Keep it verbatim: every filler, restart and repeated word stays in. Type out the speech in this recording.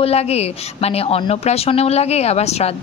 লাগে, মানে অন্নপ্রাশনেও লাগে, আবার শ্রাদ্ধ।